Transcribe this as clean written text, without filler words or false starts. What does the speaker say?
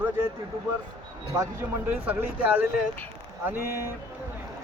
आहेत युट्यूबर्स, बाकीची मंडळी सगळी इथे आलेले आहेत आणि.